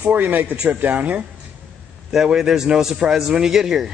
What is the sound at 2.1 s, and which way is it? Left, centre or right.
A man's voice, centre.